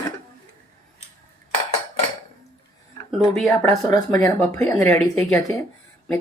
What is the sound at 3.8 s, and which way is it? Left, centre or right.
Speech, centre.